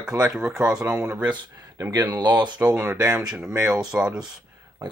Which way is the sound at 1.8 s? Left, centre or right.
Right.